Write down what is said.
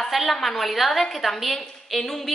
Hacer las manualidades, que también en un vídeo.